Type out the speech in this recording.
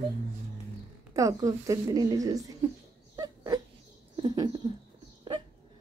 తోకూపుతుంది నిన్ను చూసి.